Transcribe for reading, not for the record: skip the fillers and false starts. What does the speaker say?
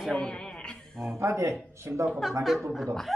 ད་དེ་ཞིམ་མདོག་ཁ་པོ་ག་འདྲས་གཏུབ་གི་འདུག།